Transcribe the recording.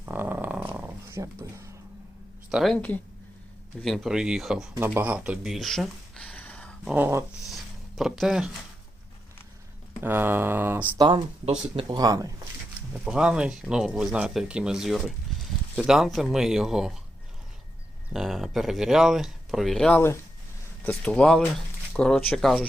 Якби старенький. Він проїхав набагато більше. От. Проте стан досить непоганий. Непоганий. Ну, ви знаєте, які ми з Юрою педанти. Ми його перевіряли, провіряли, тестували, коротше кажучи.